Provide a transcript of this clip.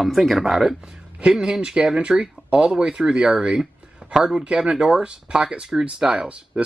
I'm thinking about it. Hidden hinge cabinetry all the way through the RV. Hardwood cabinet doors, pocket screwed stiles.